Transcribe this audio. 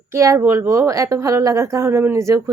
কি আর বলবো, এত ভালো লাগার কারণে আমি নিজেও।